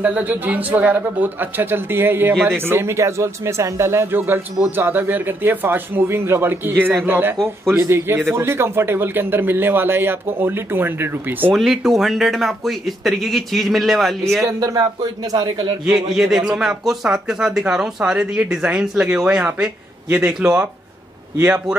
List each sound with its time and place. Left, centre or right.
0.0 s speech: right
11.5 s a man's voice: centre
14.4 s speech: right
15.3 s a man's voice: right
15.9 s speech: centre